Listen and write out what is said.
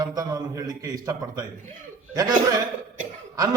ಅಂತ ನಾನು ಹೇಳಲಿಕ್ಕೆ ಇಷ್ಟಪಡ್ತಾ ಇದ್ದೀನಿ. ಯಾಕಂದ್ರೆ ಅನ್ನ.